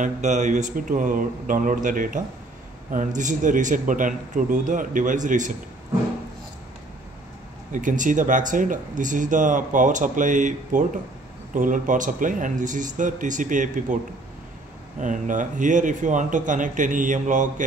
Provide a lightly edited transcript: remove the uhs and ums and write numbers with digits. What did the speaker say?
Connect the USB to download the data, and this is the reset button to do the device reset. You can see the back side. This is the power supply port, 12 volt power supply, and this is the TCP/IP port. And here if you want to connect any EMLock,